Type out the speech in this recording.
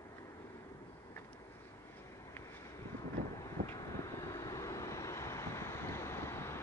(no speech)